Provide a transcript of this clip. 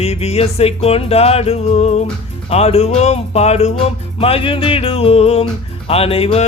VBSஐ கொண்டாடுவோம், ஆடுவோம், பாடுவோம், மகிழ்ந்திடுவோம். அனைவரும்.